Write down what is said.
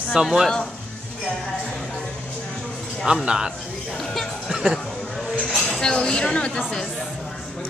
Somewhat. I'm not. So you don't know what this is.